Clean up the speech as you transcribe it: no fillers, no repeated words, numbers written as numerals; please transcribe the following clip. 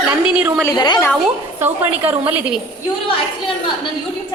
ನಂದಿನಿ ರೂಮಲ್ಲಿ ಇದ್ದಾರೆ, ನಾವು ಸೌಪರ್ಣಿಕಾ ರೂಮಲ್ಲಿ ಇದೀವಿ. ಇವರು ಆಕ್ಚುಲಿ ನನ್ನ ಯೂಟ್ಯೂಬ್.